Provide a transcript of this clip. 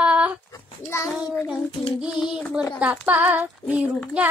Langit yang tinggi betapa birunya.